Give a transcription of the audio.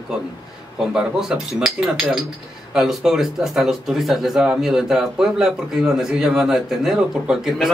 Con Barbosa, pues imagínate a los pobres, hasta a los turistas les daba miedo entrar a Puebla porque iban a decir ya me van a detener o por cualquier cosa.